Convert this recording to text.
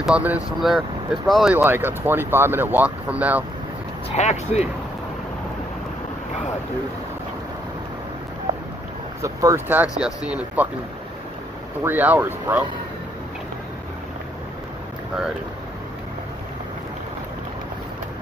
Minutes from there. It's probably like a 25-minute walk from now. Taxi! God, dude. It's the first taxi I've seen in fucking 3 hours, bro. Alrighty.